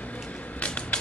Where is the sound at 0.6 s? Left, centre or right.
Left.